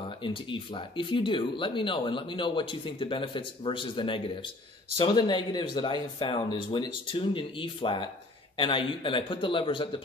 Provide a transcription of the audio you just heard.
into E flat. If you do, let me know, and let me know what you think the benefits versus the negatives. Some of the negatives that I have found is when it's tuned in E flat and I put the levers up to